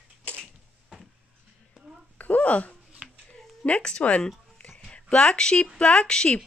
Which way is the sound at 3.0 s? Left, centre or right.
Centre.